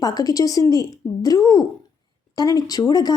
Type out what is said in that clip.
పక్కకి చూసింది. ధ్రువ్ తనని చూడగా.